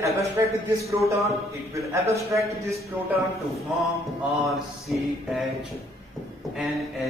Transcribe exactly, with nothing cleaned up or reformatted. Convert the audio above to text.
Abstract this proton, it will abstract this proton to form R C H N H.